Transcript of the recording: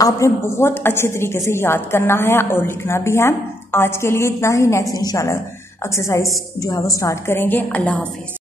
आपने बहुत अच्छे तरीके से याद करना है और लिखना भी है। आज के लिए इतना ही। नेक्स्ट इंशाल्लाह एक्सरसाइज जो है वो स्टार्ट करेंगे। अल्लाह हाफिज़।